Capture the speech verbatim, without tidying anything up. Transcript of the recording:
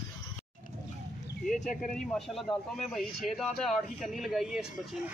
ये चेक करें जी, माशाल्लाह दांतों में भाई छः दांत है, आठ की कन्नी लगाई है इस बच्चे ने।